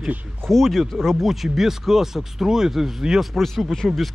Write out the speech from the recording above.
Ходят рабочие без касок, строят. Я спросил, почему без